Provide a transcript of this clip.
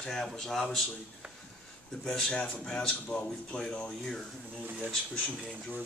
Half was obviously the best half of basketball we've played all year in any of the exhibition games or